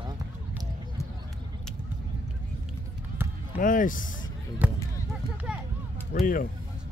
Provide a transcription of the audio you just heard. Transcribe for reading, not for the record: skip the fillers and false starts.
Nice. Rio.